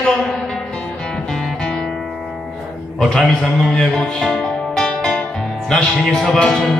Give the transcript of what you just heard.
Oczami za mną nie łudź, na się nie zobaczę.